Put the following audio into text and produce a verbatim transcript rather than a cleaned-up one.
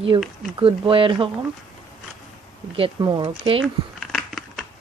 You good boy at home, get more, okay?